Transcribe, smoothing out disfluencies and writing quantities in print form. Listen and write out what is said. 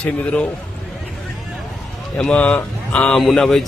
છે મિત્રો. એમાં આ મુન્નાભાઈ.